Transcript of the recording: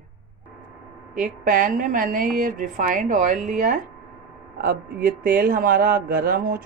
एक पैन में मैंने ये रिफाइंड ऑयल लिया है। अब ये तेल हमारा गर्म हो।